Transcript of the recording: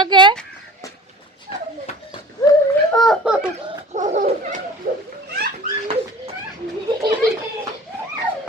ওকে।